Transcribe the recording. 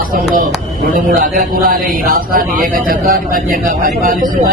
రాష్ట్రంలో 2-3 అగ్రకులాలే ఈ రాష్ట్రాన్ని ఏకఛత్రాధిపత్యంగా పరిపాలిస్తున్నాయి.